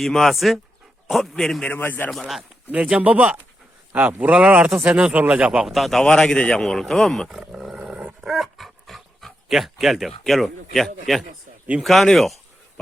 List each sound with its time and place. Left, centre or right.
0.0 s speech: centre
1.6 s a man's voice: left
2.0 s speech: centre
2.8 s speech: right
5.6 s speech: centre
6.1 s speech: centre
11.8 s a sound: centre